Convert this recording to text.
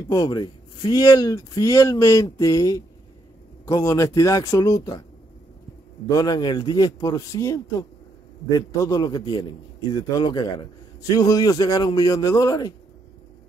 Pobres, fielmente, con honestidad absoluta, donan el 10% de todo lo que tienen y de todo lo que ganan. Si un judío se gana $1 millón,